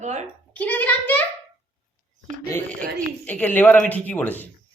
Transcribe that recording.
কিনে দিলাম যে। একে লেবার আমি ঠিকই বলেছি।